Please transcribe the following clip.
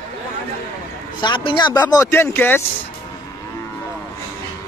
Sapinya Mbah Modin, guys.